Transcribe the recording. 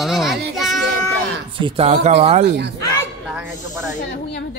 No. Sí está cabal. Las han hecho para ahí.